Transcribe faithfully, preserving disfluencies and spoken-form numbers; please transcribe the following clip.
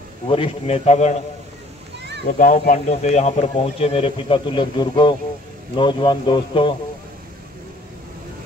वरिष्ठ नेतागण व गांव पांडों से यहाँ पर पहुंचे मेरे पिता तुल्य बुजुर्गों, नौजवान दोस्तों।